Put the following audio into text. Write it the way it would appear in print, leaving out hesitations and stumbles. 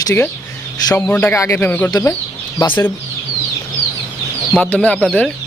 ডিস্ট্রিক্টে সম্পূর্ণ টাকা আগে পেমেন্ট করতে হবে। বাসের মাধ্যমে আপনাদের।